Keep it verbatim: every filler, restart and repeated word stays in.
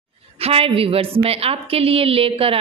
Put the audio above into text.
हाय viewers, मैं आपके लिए लेकर।